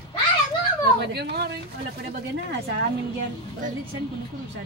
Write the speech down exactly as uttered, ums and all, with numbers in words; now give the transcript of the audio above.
Bagian hari. Wala pada bagian na sa amin gian balitsan kuno kuno sa.